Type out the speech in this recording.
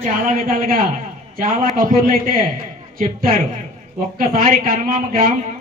చాలా విధాలుగా చాలా కబుర్లు అయితే చెప్తారు. ఒక్కసారి కనమామ గ్రామం.